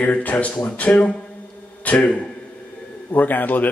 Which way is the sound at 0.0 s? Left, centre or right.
Left.